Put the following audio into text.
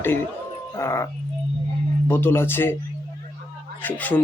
বোতল আছে। খুব।